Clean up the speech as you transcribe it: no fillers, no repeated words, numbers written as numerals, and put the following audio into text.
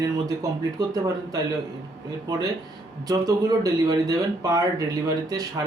মধ্যে কমপ্লিট করতে পারেন, তাহলে এরপরে যতগুলো ডেলিভারি দেবেন পার ডেলিভারিতে।